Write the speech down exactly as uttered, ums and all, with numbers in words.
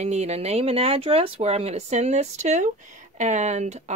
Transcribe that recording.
I need a name and address where I'm gonna send this to, and